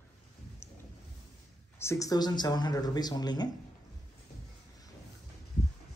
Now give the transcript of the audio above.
6700 rupees ஒன்லிங்க.